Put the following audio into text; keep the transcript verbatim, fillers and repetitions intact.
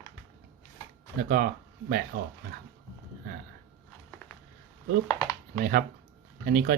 แล้วก็แบะออกนะครับ อ่า ปึ๊บเห็นไหมครับ อันนี้ก็